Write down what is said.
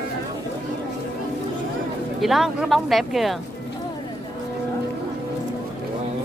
Chị đó có cái bóng đẹp kìa.